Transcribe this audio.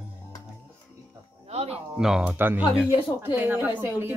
No, está niña. Javi, ¿eso qué es? Ese último.